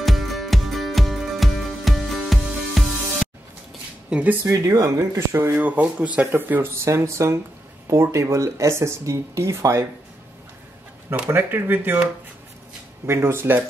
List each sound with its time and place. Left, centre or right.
0.0 s music: centre
4.1 s speech: right
4.5 s speech: right
6.8 s speech: right
11.2 s speech: right
13.0 s speech: right